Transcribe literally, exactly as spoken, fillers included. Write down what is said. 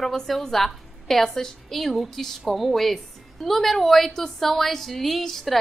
Para você usar peças em looks como esse. Número oito são as listras.